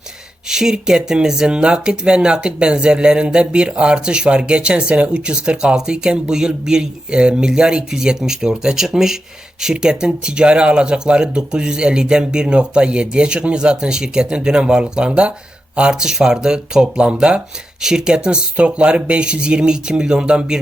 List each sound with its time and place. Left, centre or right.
0.4 s speech: centre